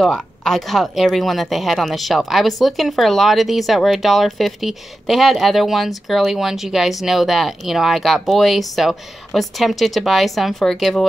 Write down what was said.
So I caught every one that they had on the shelf. I was looking for a lot of these that were $1.50. They had other ones, girly ones. You guys know that, you know, I got boys, so I was tempted to buy some for a giveaway.